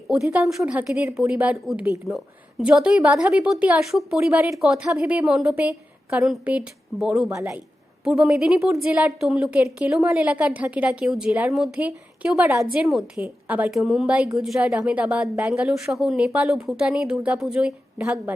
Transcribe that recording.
অধিকাংশ ঢাকিদের পরিবার উদ্বিগ্ন। যতই বাধা বিপত্তি আসুক, পরিবারের কথা ভেবে মণ্ডপে, কারণ পেট বড় বালাই। পূর্ব মেদিনীপুর জেলার তমলুকের কেলোমাল এলাকার ঢাকিরা কেউ জেলার মধ্যে, কেউ বা রাজ্যের মধ্যে, আবার কেউ মুম্বাই, গুজরাট, আহমেদাবাদ, ব্যাঙ্গালোর সহ নেপাল ও ভুটানে দুর্গাপুজোয় ঢাক।